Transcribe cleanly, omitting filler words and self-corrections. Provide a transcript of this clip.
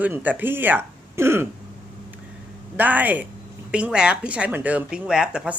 ขึ้น แต่พี่อ่ะ ได้ปิ๊งแวบพี่ใช้เหมือนเดิมปิ๊งแวบแต่ผ